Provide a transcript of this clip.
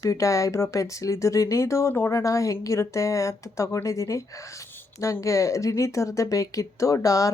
Beauty eyebrow pencil. ಇದು ರಿನಿದು, ನೋಡೋಣ ಹೆಂಗಿರುತ್ತೆ ಅಂತ ತೊಗೊಂಡಿದ್ದೀನಿ. ನನಗೆ ರಿನಿ ಥರದ್ದೇ ಬೇಕಿತ್ತು. ಡಾರ್ಕ್.